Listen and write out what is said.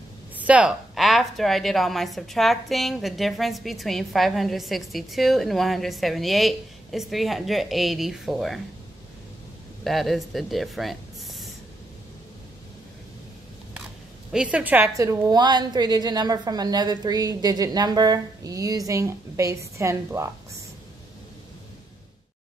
So after I did all my subtracting, the difference between 562 and 178 is 384. That is the difference. We subtracted one three-digit number from another three-digit number using base 10 blocks.